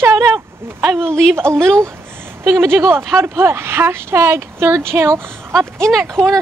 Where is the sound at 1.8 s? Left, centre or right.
Right.